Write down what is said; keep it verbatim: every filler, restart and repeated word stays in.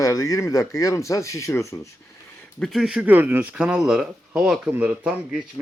Ayarda yirmi dakika, yarım saat şişiriyorsunuz. Bütün şu gördüğünüz kanallara hava akımları tam geçme.